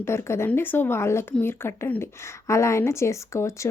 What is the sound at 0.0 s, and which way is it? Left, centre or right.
A woman's voice, left.